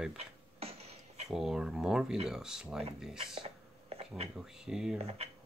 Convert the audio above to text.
For more videos like this. Can I go here?